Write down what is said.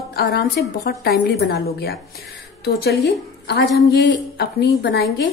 आराम से बहुत टाइमली बना लोगे आप। तो चलिए आज हम ये अपनी बनाएंगे।